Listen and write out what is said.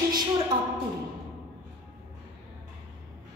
Kishore of Puri.